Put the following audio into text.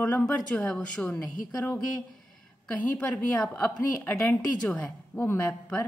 Roll number जो है वो शो नहीं करोगे, कहीं पर भी आप अपनी आइडेंटिटी जो है वो मैप पर।